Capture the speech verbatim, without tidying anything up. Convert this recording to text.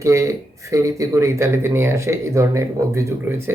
ফেরিতে করে ইতালিতে নিয়ে আসে, এই ধরনের অভিযোগ রয়েছে।